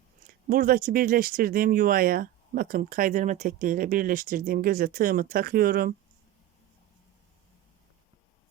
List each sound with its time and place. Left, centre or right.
0.3 s speech: right